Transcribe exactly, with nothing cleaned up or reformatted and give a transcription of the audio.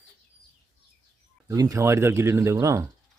여긴 병아리들 길리는 데구나.